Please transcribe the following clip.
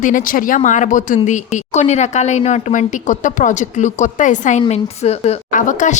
దినచర్య మారబోతుంది. కొన్ని రకాలైనటువంటి కొత్త ప్రాజెక్టులు, కొత్త అసైన్మెంట్స్ అవకాశాలు.